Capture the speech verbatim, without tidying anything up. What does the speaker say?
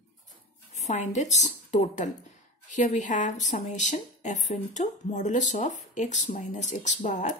Find its total. Here we have summation f into modulus of x minus x bar.